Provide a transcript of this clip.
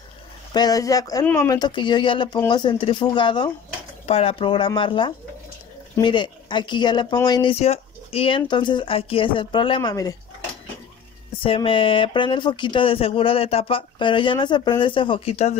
Pero ya en el momento que yo ya le pongo centrifugado para programarla, mire, aquí ya le pongo inicio y entonces aquí es el problema, mire. Se me prende el foquito de seguro de tapa, pero ya no se prende este foquito.